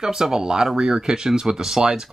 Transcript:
Ups of a lot of rear kitchens with the slides.